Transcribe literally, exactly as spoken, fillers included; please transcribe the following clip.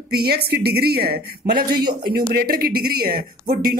P x की degree है, मतलब जो ये न्यूमरेटर की डिग्री है वो।